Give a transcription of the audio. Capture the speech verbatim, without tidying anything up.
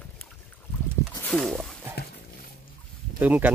ตัว เติมกัน